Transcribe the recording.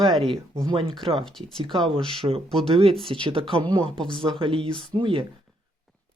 Двері в Майнкрафті. Цікаво ж подивитися, чи така мапа взагалі існує.